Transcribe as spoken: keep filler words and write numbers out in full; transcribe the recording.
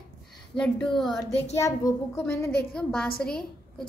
लड्डू। और देखिए आप गोपू को मैंने देखा बांसुरी।